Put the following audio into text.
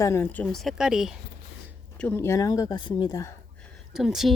좀 색깔이 좀 연한 것 같습니다. 좀.